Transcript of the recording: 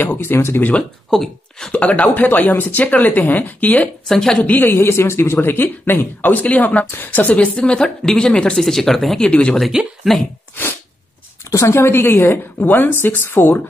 होगी, 7 से डिविजिबल होगी। तो अगर डाउट है तो आइए हम इसे चेक कर लेते हैं कि ये संख्या जो दी गई है ये 7 से डिविजिबल है कि नहीं। और इसके लिए हम अपना सबसे basic method division method से इसे चेक करते हैं कि ये डिविजिबल है कि नहीं। तो संख्या में दी गई है 164।